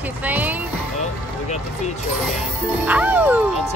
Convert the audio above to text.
You think? Oh, we got the feature again. Oh!